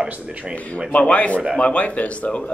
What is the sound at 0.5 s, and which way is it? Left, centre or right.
Speech, left.